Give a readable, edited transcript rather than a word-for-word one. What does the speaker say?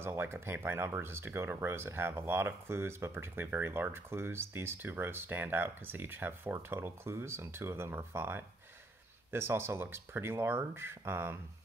Like a paint by numbers is to go to rows that have a lot of clues, but particularly very large clues. These two rows stand out because they each have 4 total clues, and 2 of them are 5. This also looks pretty large.